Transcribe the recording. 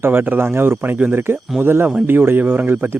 Rotavator தாங்க விற்பனைக்கு வந்திருக்கு. முதல்ல வண்டியுடைய விவரங்கள் பற்றி.